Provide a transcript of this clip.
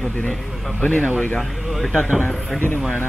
ಬನ್ನಿ, ನಾವು ಈಗ ಬೆಟ್ಟ ಹತ್ತೋಣ, ಕಂಟಿನ್ಯೂ ಮಾಡೋಣ.